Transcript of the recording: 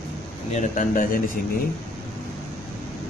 Ini ada tandanya di sini.